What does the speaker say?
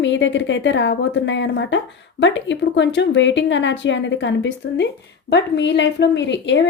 మీ దగ్గరికి అయితే రాబోతున్నాయి అనమాట. బట్ ఇప్పుడు కొంచెం వెయిటింగ్ ఎనర్జీ అనేది కనిపిస్తుంది. బట్ మీ లైఫ్లో మీరు ఏ